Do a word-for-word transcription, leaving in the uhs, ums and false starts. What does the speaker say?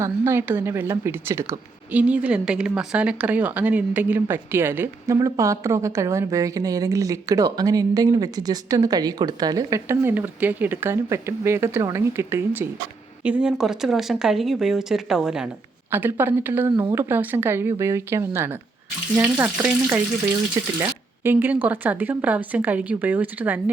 നന്നായിട്ട് തന്നെ വെള്ളം പിടിച്ചെടുക്കും. ഇനി ഇതിലെന്തെങ്കിലും മസാലക്കറയോ അങ്ങനെ എന്തെങ്കിലും പറ്റിയാൽ നമ്മൾ പാത്രമൊക്കെ കഴുകാൻ ഉപയോഗിക്കുന്ന ഏതെങ്കിലും ലിക്വിഡോ അങ്ങനെ എന്തെങ്കിലും വെച്ച് ജസ്റ്റ് ഒന്ന് കഴുകി കൊടുത്താൽ പെട്ടെന്ന് തന്നെ വൃത്തിയാക്കി എടുക്കാനും പറ്റും, വേഗത്തിൽ ഉണങ്ങി കിട്ടുകയും ചെയ്യും. ഇത് ഞാൻ കുറച്ച് പ്രാവശ്യം കഴുകി ഉപയോഗിച്ചൊരു ടവലാണ്. അതിൽ പറഞ്ഞിട്ടുള്ളത് നൂറ് പ്രാവശ്യം കഴുകി ഉപയോഗിക്കാമെന്നാണ്. ഞാനിത് അത്രയൊന്നും കഴുകി ഉപയോഗിച്ചിട്ടില്ല, എങ്കിലും കുറച്ചധികം പ്രാവശ്യം കഴുകി ഉപയോഗിച്ചിട്ട് തന്നെ.